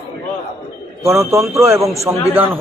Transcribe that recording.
গণতন্ত্র এবং সংবিধান।